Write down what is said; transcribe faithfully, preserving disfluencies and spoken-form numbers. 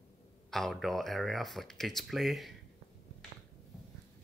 Outdoor area for kids play.